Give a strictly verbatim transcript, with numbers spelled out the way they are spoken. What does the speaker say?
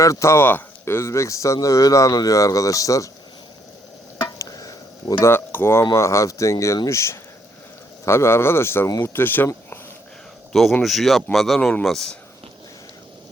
Tava. Özbekistan'da öyle anılıyor arkadaşlar. Bu da kıvama hafiften gelmiş. Tabi arkadaşlar, muhteşem dokunuşu yapmadan olmaz.